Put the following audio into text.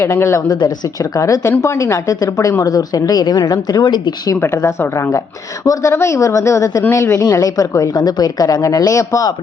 இடங்களில் வந்து தரிசிச்சிருக்காரு. தென்பாண்டி நாட்டு திருப்புடைமருதூர் சென்று இறைவனிடம் திருவடி தீட்சையும் பெற்றதா சொல்றாங்க. ஒரு தடவை இவர் வந்து திருநெல்வேலி நெல்லையப்பர் கோயிலுக்கு வந்து போயிருக்காரு. அங்கே நெல்லையப்பா.